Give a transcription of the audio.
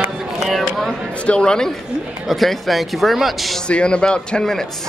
The camera still running? Okay, thank you very much. See you in about 10 minutes.